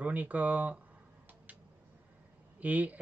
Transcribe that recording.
Rúnico. Y